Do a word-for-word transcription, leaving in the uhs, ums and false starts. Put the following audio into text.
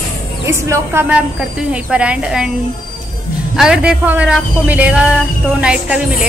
इस व्लॉग का मैं करती हूँ यहीं पर एंड। एंड अगर देखो अगर आपको मिलेगा तो नाइट का भी मिलेगा।